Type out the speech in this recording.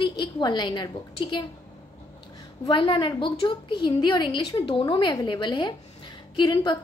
एक one liner book, ठीक है, one liner book जो आपकी हिंदी और इंग्लिश में दोनों में अवेलेबल है। किरण।